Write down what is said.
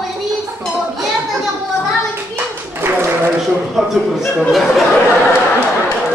Львівського об'єднання Молода Львівщина. Я не маю що багато представляти.